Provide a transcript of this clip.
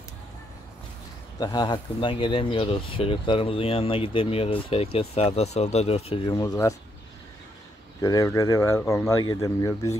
Daha hakkından gelemiyoruz. Çocuklarımızın yanına gidemiyoruz. Herkes sağda solda, dört çocuğumuz var. Görevleri var. Onlar gidemiyor. Biz